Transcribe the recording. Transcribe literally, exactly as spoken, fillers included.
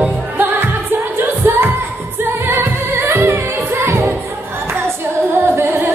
My I just say, say it easy. I thought you love it.